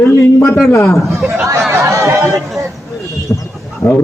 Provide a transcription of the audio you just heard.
ಎಲ್ಲಿ ಹಿಂಗ್ ಮಾತಾಡ್ಲಾ? ಅವ್ರು.